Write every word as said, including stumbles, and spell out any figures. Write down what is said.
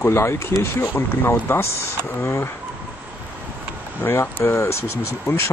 Nikolaikirche und genau das, äh, naja, äh, es ist ein bisschen unscharf.